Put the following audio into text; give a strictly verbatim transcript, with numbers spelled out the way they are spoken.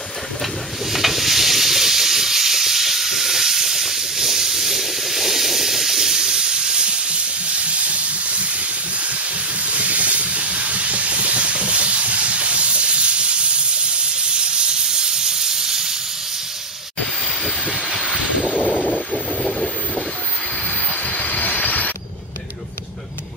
Entweder Fußball gucken.